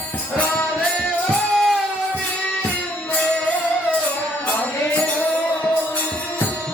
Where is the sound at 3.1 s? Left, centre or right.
Left.